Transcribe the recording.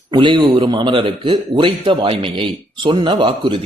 உலைவு உறும் அமரருக்கு உரைத்த வாய்மையை, சொன்ன வாக்குறுதி.